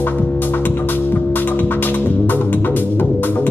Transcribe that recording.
(no speech)